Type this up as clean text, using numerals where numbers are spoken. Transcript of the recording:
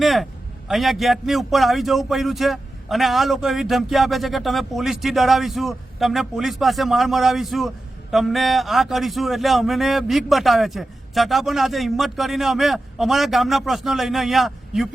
અહીંયા ગેટની ઉપર આવી જવું પડ્યું છે અને આ લોકો એવી ધમકી આપે છે કે તમે પોલીસથી ડરાવીશું, તમને પોલીસ પાસે માર મરાવીશું, તમને આ કરીશું, એટલે અમને બીક બતાવે છે. છતાં પણ આજે હિંમત કરીને અમે અમારા ગામના પ્રશ્નો લઈને અહીંયા યુપી.